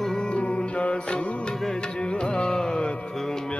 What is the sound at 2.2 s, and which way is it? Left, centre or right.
Carnatic music, left.